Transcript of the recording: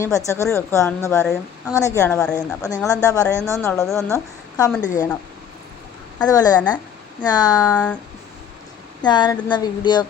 പച്ചക്കറി വെക്കുകയാണെന്ന് പറയും. അങ്ങനെയൊക്കെയാണ് പറയുന്നത്. അപ്പോൾ നിങ്ങളെന്താ പറയുന്നതെന്നുള്ളത് ഒന്ന് കമൻറ്റ് ചെയ്യണം. അതുപോലെ തന്നെ ഞാനിടുന്ന വീഡിയോ.